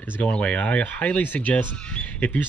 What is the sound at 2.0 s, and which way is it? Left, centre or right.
Speech, left.